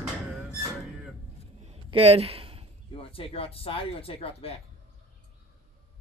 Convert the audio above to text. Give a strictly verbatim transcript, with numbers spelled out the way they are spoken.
Good. How are you? Good. You wanna take her out the side or you wanna take her out the back?